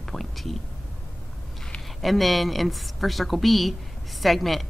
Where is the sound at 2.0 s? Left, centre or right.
Centre.